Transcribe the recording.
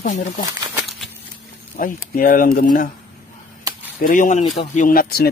Pa, meron pa. Ay, nilalanggam na. Pero yung ano nito, yung nuts nito.